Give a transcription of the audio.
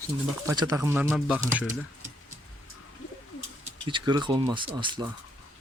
Şimdi bak paça takımlarına bir bakın şöyle. Hiç kırık olmaz asla.